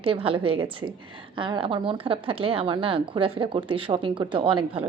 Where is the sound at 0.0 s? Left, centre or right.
Right.